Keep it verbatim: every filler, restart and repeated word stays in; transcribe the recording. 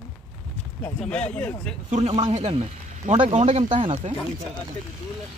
ᱥᱩᱨ ᱧᱚᱜ ᱢᱟᱲᱟᱝ ᱦᱮᱡ ᱞᱮᱱ ᱢᱮ, ᱚᱸᱰᱮ ᱚᱸᱰᱮ ᱜᱮᱢ ᱛᱟᱦᱮᱱᱟ ᱥᱮ?